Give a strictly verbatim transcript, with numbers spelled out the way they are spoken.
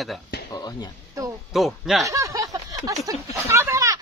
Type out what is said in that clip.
Eta. Oh, nya. Tuh. Tuh, nya.